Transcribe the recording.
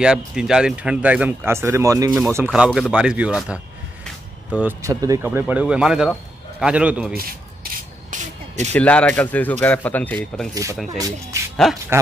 यार 3-4 दिन ठंड था एकदम, आज सवेरे मॉर्निंग में मौसम ख़राब हो गया तो बारिश भी हो रहा था। तो छत पे देख कपड़े पड़े हुए हैं। माने चलो कहाँ चलोगे तुम अभी? ये चिल्ला रहा है कल से, इसको कह रहा है पतंग चाहिए, पतंग चाहिए, पतंग चाहिए। हाँ कहाँ?